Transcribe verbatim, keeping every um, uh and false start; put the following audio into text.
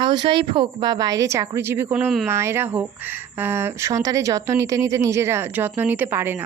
Housewife হোক বা বাইরে চাকরিজীবী কোনো মায়েরা হোক, সন্তানের যত্ন নিতে নিতে নিজেরা যত্ন নিতে পারে না।